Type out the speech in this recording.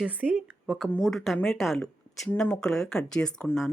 వచ్చేసి ఒక 3 టమేటాలు చిన్న ముక్కలుగా కట్ చేసుకున్నాను.